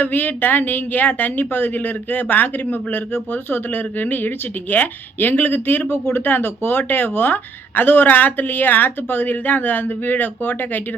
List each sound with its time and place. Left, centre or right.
0.0 s a woman's voice: left